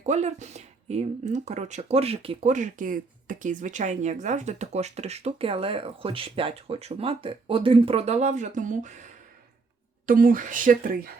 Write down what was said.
Колір. І, ну, коротше, коржики такі звичайні, як завжди, також три штуки, але хоч 5 хочу мати. Один продала вже, тому ще три.